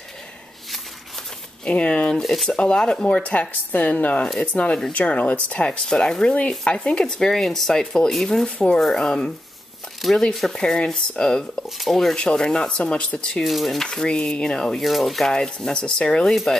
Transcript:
And it's a lot of more text than, it's not a journal, it's text, but I think it's very insightful, even for, really for parents of older children, not so much the 2 and 3, you know, year-old guides necessarily, but